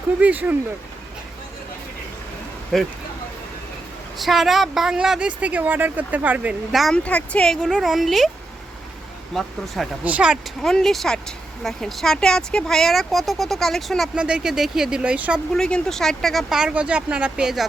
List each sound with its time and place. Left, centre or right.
0.2 s speech: right
2.7 s speech: centre
4.2 s speech: centre
5.4 s speech: right
6.7 s speech: centre
6.9 s speech: centre
7.6 s speech: centre
9.3 s speech: centre
10.0 s speech: centre
10.6 s speech: centre
14.2 s speech: centre
15.5 s speech: centre